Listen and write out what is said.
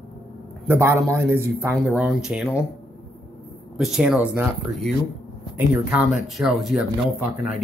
The bottom line is you found the wrong channel. This channel is not for you. And your comment shows you have no fucking idea.